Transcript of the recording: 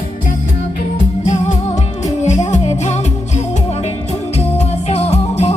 จะข่าวครึกโครมอย่าได้ทำชั่วทำตัวโสม.